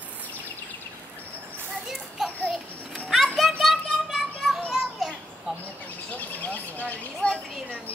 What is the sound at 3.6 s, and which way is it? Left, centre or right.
Child singing, centre.